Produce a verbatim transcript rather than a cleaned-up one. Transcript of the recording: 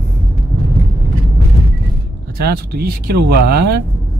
자, 제한속도 이십 킬로미터 구간.